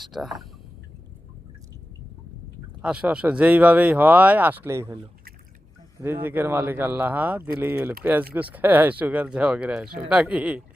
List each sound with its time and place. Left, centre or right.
0.0 s speech: centre
2.8 s speech: centre
6.0 s speech: centre